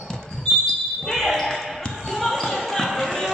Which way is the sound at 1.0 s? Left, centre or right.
Centre.